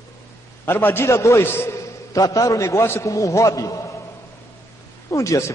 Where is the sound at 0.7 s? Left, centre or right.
Left.